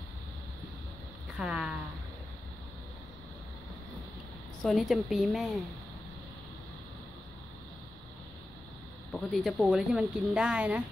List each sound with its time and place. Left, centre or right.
1.4 s speech: centre
4.6 s speech: centre
9.1 s speech: centre